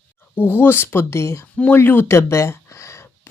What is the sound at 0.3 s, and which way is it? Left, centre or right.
Speech, left.